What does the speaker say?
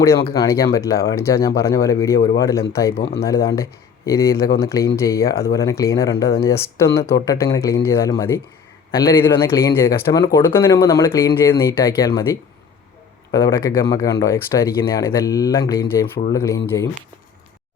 കൂടി നമുക്ക് കാണിക്കാൻ പറ്റില്ല. കാണിച്ചാൽ ഞാൻ പറഞ്ഞ പോലെ വീഡിയോ ഒരുപാട് ലെങ്ത്തായി പോകും. എന്നാലും ഇതാണ്ട് ഈ രീതിയിലൊക്കെ ഒന്ന് ക്ലീൻ ചെയ്യുക. അതുപോലെ തന്നെ ക്ലീനർ ഉണ്ട്, അത് ജസ്റ്റ് ഒന്ന് തൊട്ടിട്ട് ഇങ്ങനെ ക്ലീൻ ചെയ്താലും മതി. നല്ല രീതിയിലൊന്ന് ക്ലീൻ ചെയ്ത് കസ്റ്റമറിന് കൊടുക്കുന്നതിന് മുമ്പ് നമ്മൾ ക്ലീൻ ചെയ്ത് നീറ്റാക്കിയാൽ മതി. അപ്പോൾ അതവിടെയൊക്കെ ഗമ്മൊക്കെ കണ്ടോ എക്സ്ട്രാ ഇരിക്കുന്നതാണ്. ഇതെല്ലാം ക്ലീൻ ചെയ്യും, ഫുള്ള് ക്ലീൻ ചെയ്യും.